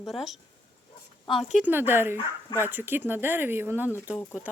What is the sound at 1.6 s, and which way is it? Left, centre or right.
Speech, right.